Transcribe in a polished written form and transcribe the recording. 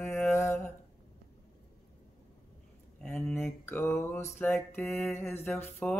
And it goes like this, the four.